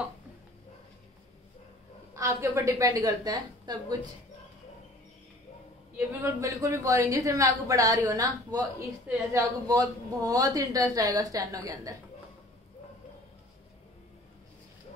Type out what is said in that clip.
आपके ऊपर डिपेंड करता है सब कुछ। ये बिल्कुल बिल्कुल भी बोरिंग, जैसे मैं आपको पढ़ा रही हूँ ना, वो इस तरह से आपको बहुत बहुत इंटरेस्ट आएगा स्टेनो के अंदर।